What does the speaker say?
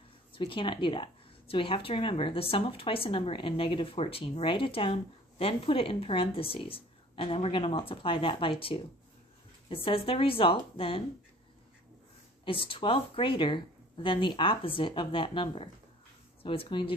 So we cannot do that. So we have to remember the sum of twice a number and negative 14. Write it down, then put it in parentheses, and then we're going to multiply that by 2. It says the result then is 12 greater than the opposite of that number. So it's going to